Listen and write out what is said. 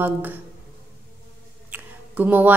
Gumawa.